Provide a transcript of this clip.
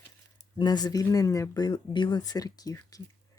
На звільнення Білоцерківки.